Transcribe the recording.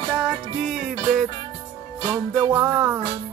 That giveth from the one.